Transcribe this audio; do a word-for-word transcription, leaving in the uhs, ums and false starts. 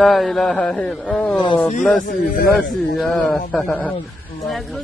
La ilaha illallah. Oh, bless you, bless you. Yeah.